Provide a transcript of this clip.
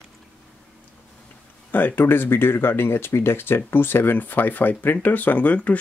Hi, today's video regarding HP DeskJet 2755 printer. So I'm going to